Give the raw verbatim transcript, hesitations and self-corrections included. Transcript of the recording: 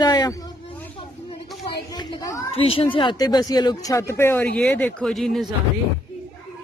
आया ट्यूशन से आते बस ये लोग छत पे, और ये देखो जी नजारे।